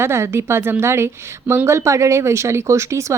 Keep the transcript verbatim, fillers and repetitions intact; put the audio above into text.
Deepa Jamdade, Mangal Padale, Vaishali Koshti.